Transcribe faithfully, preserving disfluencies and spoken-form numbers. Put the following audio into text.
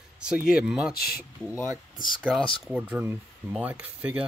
So yeah, much like the Scar Squadron Mike figure,